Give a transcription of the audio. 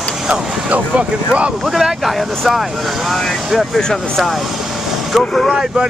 Oh, no fucking problem. Look at that guy on the side. Look at that fish on the side. Go for a ride, buddy.